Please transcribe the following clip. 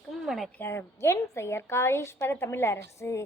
வணக்கம். என் பெயர் காளீஸ்வர தமிழரசு.